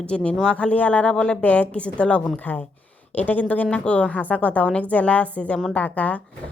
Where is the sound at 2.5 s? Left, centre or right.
Left.